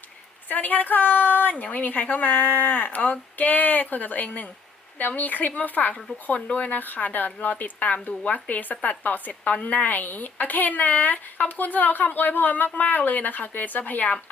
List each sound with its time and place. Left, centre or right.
0.4 s a woman's voice: left
9.6 s speech: left